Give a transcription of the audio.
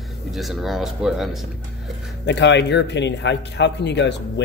You're just in the wrong sport, honestly. Nakhai, in your opinion, how can you guys win?